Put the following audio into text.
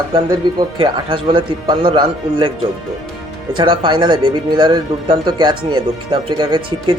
আফগানদের বিপক্ষে 28 বলে 53 রান উল্লেখযোগ্য। এছাড়া ফাইনালে ডেভিড মিলারের দুর্দান্ত ক্যাচ নিয়ে দক্ষিণ আফ্রিকাকে ছিটকে